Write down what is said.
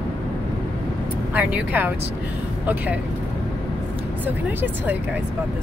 Our new couch. Okay. So can I just tell you guys about this?